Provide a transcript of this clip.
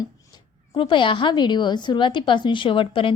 कृपया हा व्हिडिओ सुरुवातीपासून शेवटपर्यंत.